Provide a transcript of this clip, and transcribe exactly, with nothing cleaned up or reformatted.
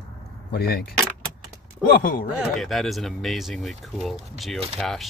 What do you think? Whoa, right. Okay, that is an amazingly cool geocache.